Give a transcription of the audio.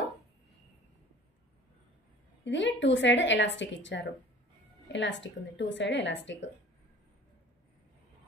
ఇది 2 side elastic ఇచ్చారు, elastic ఉంది, 2 సైడ్ ఎలాస్టిక్.